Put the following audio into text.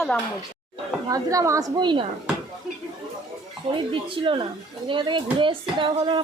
দাম বলছে। ভাবছিলাম আসবোই না, শরীর দিচ্ছিল না। এক জায়গা থেকে ঘুরে এসেছি, তাও ভাবলাম।